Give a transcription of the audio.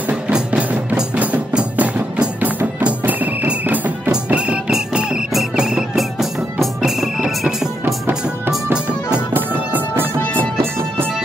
(no speech)